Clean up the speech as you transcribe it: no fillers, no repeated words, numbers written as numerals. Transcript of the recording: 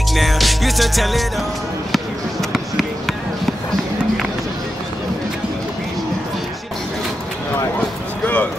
Now, used to tell it all. Good.